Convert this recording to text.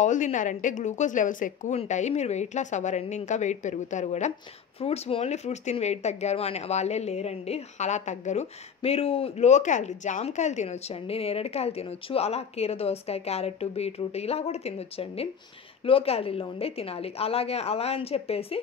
Bowl తిన్నారంటే glucose levels ఎక్కువ ఉంటాయి, మీరు వెయిట్ లాస్ అవ్వరండి, ఇంకా వెయిట్ పెరుగుతారు కూడా. Fruits, only fruits తిని వెయిట్ తగ్గారు అని వాళ్ళే లేరండి, అలా తగ్గరు. మీరు లో క్యాలరీ జామకాయలు తినొచ్చండి, నేరేడుకాయలు తినొచ్చు, అలా కీర దోసకాయ, క్యారెట్, బీట్రూట్ ఇలా కూడా తినొచ్చండి. లో క్యాలరీలో ఉండే తినాలి. అలాగే అలా అని చెప్పేసి.